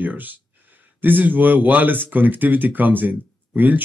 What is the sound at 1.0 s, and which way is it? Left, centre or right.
Speech, right.